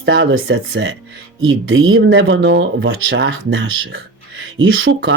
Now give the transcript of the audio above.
Сталося це, і дивне воно в очах наших. І шукали.